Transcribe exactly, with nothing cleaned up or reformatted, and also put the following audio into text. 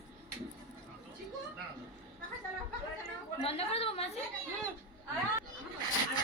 বন্ধ করে দেবো মাসি?